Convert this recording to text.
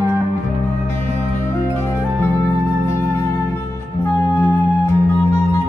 (no speech)